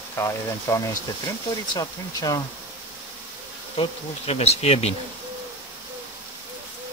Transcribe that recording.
Ca eventual nu este trâmtoriță, atunci totul trebuie să fie bine.